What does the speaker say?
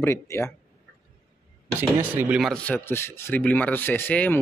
Hybrid ya. Mesinnya 1500 cc.